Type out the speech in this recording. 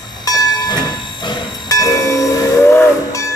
(no speech)